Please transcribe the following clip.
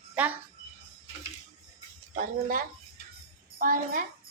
பாருங்கடா, பாருங்க.